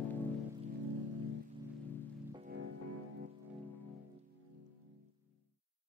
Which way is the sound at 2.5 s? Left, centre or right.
Right.